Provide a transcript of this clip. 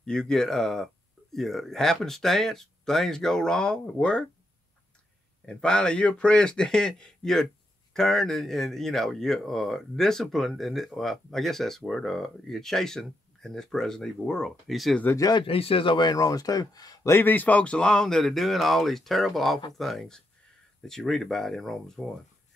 You get you know, happenstance, things go wrong at work. And finally you're pressed in, you're turned and you know, you're disciplined, and well, I guess that's the word, you're chastened in this present evil world. He says, the judge, he says over in Romans 2, leave these folks alone that are doing all these terrible, awful things that you read about in Romans 1.